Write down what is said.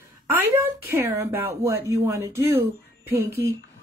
I don't care about what you want to do, Pinky.